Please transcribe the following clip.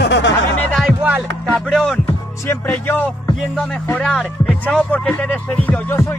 A mí me da igual, cabrón. Siempre yo tiendo a mejorar. Echado porque te he despedido. Yo soy.